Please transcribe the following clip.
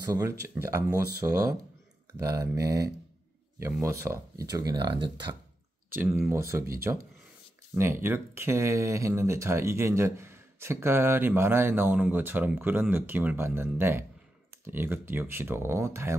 모습을 이제 앞모습, 그 다음에 옆모습, 이쪽에는 완전 탁 찐 모습이죠. 네, 이렇게 했는데, 자, 이게 이제 색깔이 만화에 나오는 것처럼 그런 느낌을 받는데, 이것도 역시도.